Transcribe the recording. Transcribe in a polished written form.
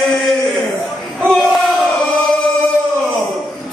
Oh!